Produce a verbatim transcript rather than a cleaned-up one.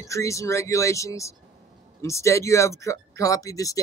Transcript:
Decrees and regulations. Instead, you have co- copied the